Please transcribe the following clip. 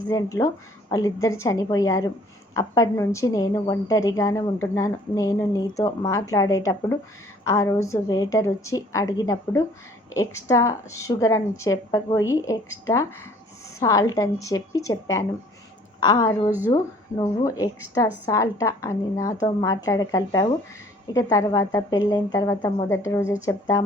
యాక్సిడెంట్లో వాళ్ళిద్దరు చనిపోయారు. అప్పటి నుంచి నేను ఒంటరిగానే ఉంటున్నాను. నేను నీతో మాట్లాడేటప్పుడు ఆ రోజు వెయిటర్ వచ్చి అడిగినప్పుడు ఎక్స్ట్రా షుగర్ అని చెప్పబోయి ఎక్స్ట్రా సాల్ట్ అని చెప్పాను. ఆ రోజు నువ్వు ఎక్స్ట్రా సాల్టా అని నాతో మాట్లాడ కలిపావు. ఇక తర్వాత పెళ్ళైన తర్వాత మొదటి రోజే చెప్తాం.